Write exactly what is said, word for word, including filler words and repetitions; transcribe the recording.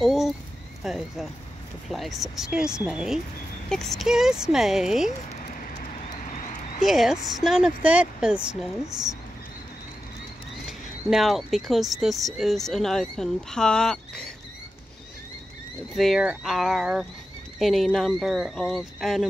All over the place. Excuse me. Excuse me. Yes, none of that business. Now, because this is an open park, there are any number of animals.